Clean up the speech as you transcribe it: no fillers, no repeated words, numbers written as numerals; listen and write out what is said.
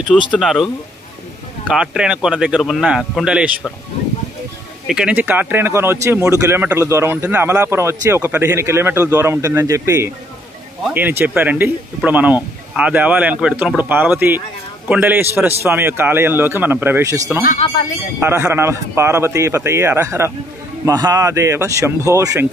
చూస్తున్నారు కాట్రేనికోన దగ్గర ఉన్న కుండలేశ్వరం. ఇక్కడి నుంచి కాట్రేనికోన వచ్చి 3 కిలోమీటర్ల దూరం ఉంటుంది. అమలాపురం వచ్చి ఒక 15 కిలోమీటర్ల దూరం ఉంటుందని చెప్పి ఈయన చెప్పారండి. ఇప్పుడు మనం ఆ దేవాలయానికి పెడుతున్నాం. ఇప్పుడు పార్వతీ కుండలేశ్వర స్వామి యొక్క ఆలయంలోకి మనం ప్రవేశిస్తున్నాం. హరహర నమః పార్వతీపతయే, హరహర మహాదేవ శంభో శంకర.